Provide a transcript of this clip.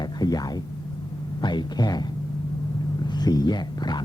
ขยาย ไปแค่ สี่แยกพราน